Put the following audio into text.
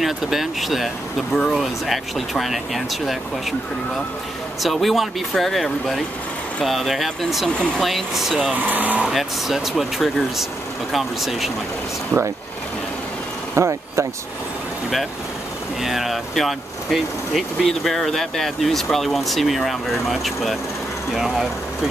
At the bench that the borough is actually trying to answer that question pretty well. So we want to be fair to everybody. There have been some complaints. That's what triggers a conversation like this. Right. Yeah. All right. Thanks. You bet. And you know, I hate to be the bearer of that bad news. Probably won't see me around very much, but you know, I appreciate.